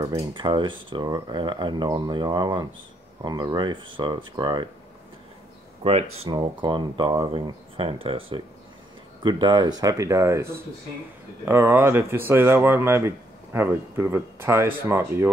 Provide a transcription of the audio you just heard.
Caribbean coast and on the islands, on the reef, so it's great. Great snorkeling, diving, fantastic. Good days, happy days. Alright, if you see that one, maybe have a bit of a taste, might be yours.